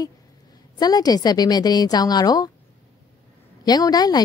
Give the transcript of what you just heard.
ဆက်လက်တင်ဆက်ပေးမယ့်သတင်းအကြောင်းကတော့ ရန်ကုန်တိုင်းလှိုင်